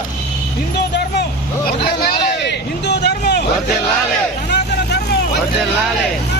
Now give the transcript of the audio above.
హిందూ ధర్మం, హిందూ ధర్మం, సనాతన ధర్మం.